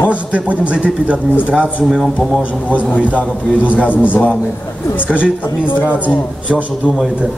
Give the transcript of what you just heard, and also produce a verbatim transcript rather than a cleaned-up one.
Можете потім зайти під адміністрацію, ми вам поможемо, возьму гітару, приїду разом з вами. Скажіть адміністрації все, що думаєте.